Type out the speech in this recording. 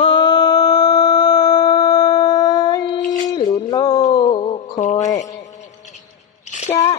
Ôi, lunx loz koiv jaax